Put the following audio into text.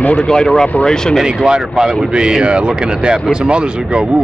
Motorglider operation. Any glider pilot would be looking at that, but some others would go, ooh,